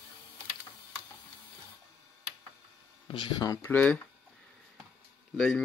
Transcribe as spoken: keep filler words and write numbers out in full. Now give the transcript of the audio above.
J'ai fait un play. Là, il